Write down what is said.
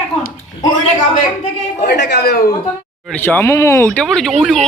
ওইটা খাবে, ওইটা খাবে ও। মোমো উঠে পড়েছে।